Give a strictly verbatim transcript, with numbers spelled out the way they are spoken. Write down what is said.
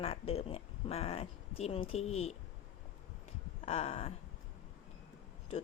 นาดเดิมเนี่ยมาจิ้มที่ จุด